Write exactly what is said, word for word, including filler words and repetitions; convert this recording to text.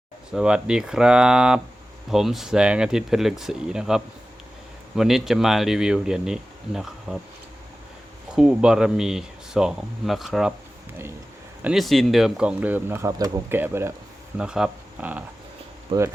สวัสดีครับ ผมแสงอาทิตย์เพชรฤกษีนะครับ วันนี้จะมารีวิวเหรียญนี้นะครับ คู่บารมีสองนะครับนี่อันนี้ซีลเดิมกล่องเดิมนะครับ แต่ผมแกะไปแล้วนะครับอ่าเปิด